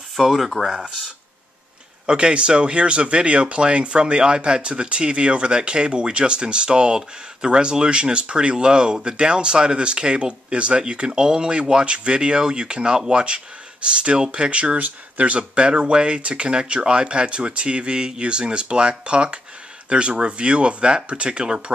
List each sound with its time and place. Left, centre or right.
0.1 s speech: centre
2.0 s speech: right